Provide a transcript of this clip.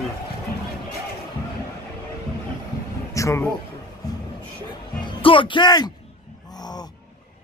Go on, Kane! Oh.